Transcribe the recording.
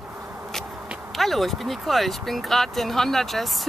Hallo, ich bin Nicole. Ich bin gerade den Honda Jazz.